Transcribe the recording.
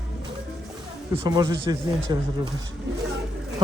Tu sobie możecie zdjęcia zrobić.